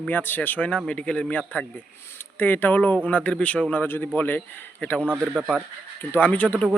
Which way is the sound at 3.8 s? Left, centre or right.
Left.